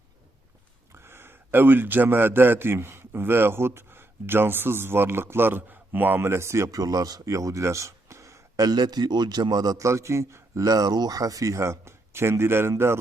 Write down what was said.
Evil cemadati veyahut cansız varlıklar muamelesi yapıyorlar Yahudiler. Elleti o cemadatlar ki la ruha fiha, kendilerinde.